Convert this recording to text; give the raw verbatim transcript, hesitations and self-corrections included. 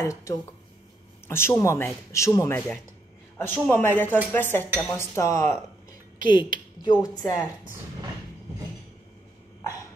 Állítók, a Sumamed, Sumamedet. A Sumamedet, azt beszedtem, azt a kék gyógyszert.